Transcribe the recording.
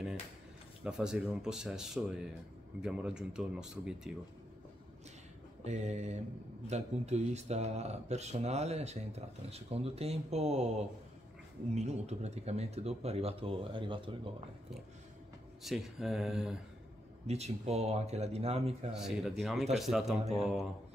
La fase di non possesso e abbiamo raggiunto il nostro obiettivo. E dal punto di vista personale sei entrato nel secondo tempo, un minuto praticamente dopo è arrivato il gol. Ecco. Sì, Dici un po' anche la dinamica. Sì, la dinamica è stata un po'